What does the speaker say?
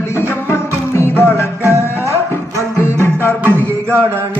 அம்மன் கும்மி வழங்க வந்து விட்டார் புதிய காடனே.